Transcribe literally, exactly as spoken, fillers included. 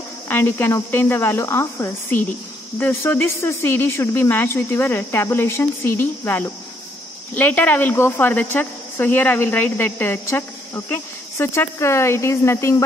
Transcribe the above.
And you can obtain the value of C D. The, so this C D should be matched with your tabulation C D value. Later I will go for the check. So here I will write that uh, check. Okay. So check, uh, it is nothing but